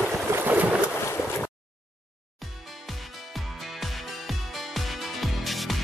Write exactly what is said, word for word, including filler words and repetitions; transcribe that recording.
(no speech)